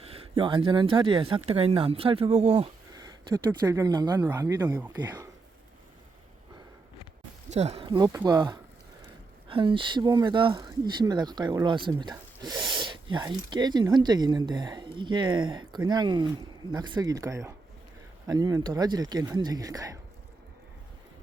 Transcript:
이 안전한 자리에 삭대가 있나 한번 살펴보고 저쪽 절벽 난간으로 한번 이동해 볼게요. 자, 로프가 한 15m, 20m 가까이 올라왔습니다. 야, 이 깨진 흔적이 있는데 이게 그냥 낙석일까요? 아니면 도라지를 깬 흔적일까요?